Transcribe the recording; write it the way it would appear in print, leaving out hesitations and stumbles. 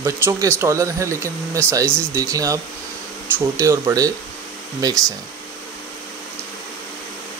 बच्चों के स्ट्रॉलर हैं, लेकिन इनमें साइजेस देख लें आप, छोटे और बड़े मिक्स हैं।